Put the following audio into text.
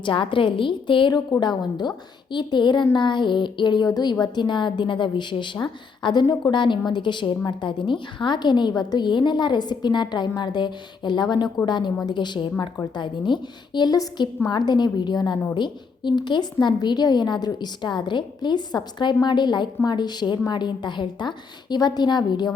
ಜಾತ್ರೆಯಲ್ಲಿ ತೇರು ಕೂಡ ಒಂದು. ಈ ತೇರನ್ನು ಎಳೆಯೋದು ಇವತ್ತಿನ ದಿನದ ವಿಶೇಷ. ಅದನ್ನು ಕೂಡ ನಿಮ್ಮೊಂದಿಗೆ ಶೇರ್ ಮಾಡ್ತಾ ಇದ್ದೀನಿ. ಹಾಗೆಯೇ ಇವತ್ತು ಏನೆಲ್ಲ ರೆಸಿಪಿನ ಟ್ರೈ ಮಾಡಿದೆ ಎಲ್ಲವನ್ನು ಕೂಡ ನಿಮ್ಮೊಂದಿಗೆ ಶೇರ್ ಮಾಡ್ಕೊಳ್ತಾ ಇದ್ದೀನಿ. ಎಲ್ಲೂ ಸ್ಕಿಪ್ ಮಾಡ್ದೇ ವಿಡಿಯೋನ ನೋಡಿ. ಇನ್ ಕೇಸ್ ನನ್ನ ವಿಡಿಯೋ ಏನಾದರೂ ಇಷ್ಟ ಆದರೆ ಪ್ಲೀಸ್ ಸಬ್ಸ್ಕ್ರೈಬ್ ಮಾಡಿ, ಲೈಕ್ ಮಾಡಿ, ಶೇರ್ ಮಾಡಿ ಅಂತ ಹೇಳ್ತಾ ಇವತ್ತಿನ ವಿಡಿಯೋ.